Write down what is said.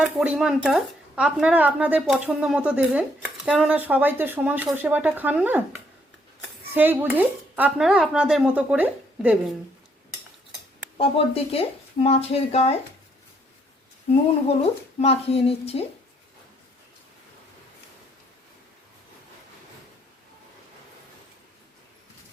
পরিমাণটা আপনারা আপনাদের পছন্দ মতো দেবেন, কেননা সবাই তো সমান সর্ষে বাটা খান না, সেই বুঝেই আপনারা আপনাদের মতো করে দেবেন। অপরদিকে মাছের গায়ে নুন হলুদ মাখিয়ে নিচ্ছি।